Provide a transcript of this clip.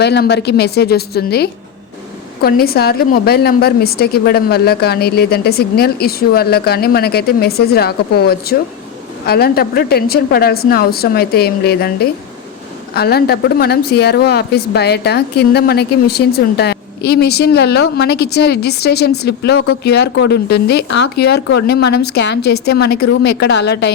నెంబర్కి మెసేజ్ వస్తుంది. కొన్నిసార్లు mobile number mistake ఇవ్వడం వల్ల కానీ, లేదంటే సిగ్నల్ ఇష్యూ వల్ల కానీ మనకైతే మెసేజ్ రాకపోవచ్చు. అలాంటప్పుడు టెన్షన్ పడాల్సిన అవసరం అయితే ఏం లేదండి. అలాంటప్పుడు మనం సిఆర్ఓ ఆఫీస్ బయట కింద మనకి మిషన్స్ ఉంటాయి. ఈ మిషన్లలో మనకిచ్చిన రిజిస్ట్రేషన్ స్లిప్లో ఒక క్యూఆర్ కోడ్ ఉంటుంది. ఆ క్యూఆర్ కోడ్ని మనం స్కాన్ చేస్తే మనకి రూమ్ ఎక్కడ అలాట్.